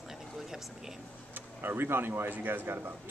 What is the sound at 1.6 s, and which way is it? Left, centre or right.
Speech, right.